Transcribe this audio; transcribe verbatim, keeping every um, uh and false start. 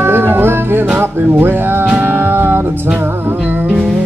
Been working, I've been way out of town.